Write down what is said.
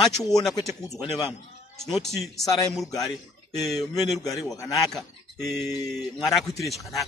Machiona kwete kuudzwa nevamwe. Tinoti sarai murugare, muve nerugare rwakanaka, Mwari akuitirei zvakanaka.